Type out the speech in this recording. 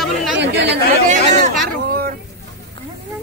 El carro.